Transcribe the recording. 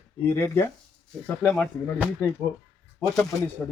ಈ ರೇಟ್ಗೆ ಸಪ್ಲೈ ಮಾಡ್ತೀವಿ. ನೋಡಿ, ಈ ಟೈಪು ಪೋಚಂಪಲ್ಲಿ ನೋಡಿ.